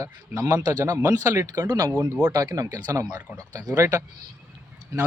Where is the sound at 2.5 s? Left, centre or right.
Right.